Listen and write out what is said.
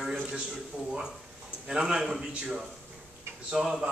Area, District 4, and I'm not going to beat you up. It's all about.